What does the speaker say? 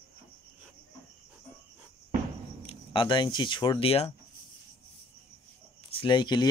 आधा इंची छोड़ दिया सिलाई के लिए।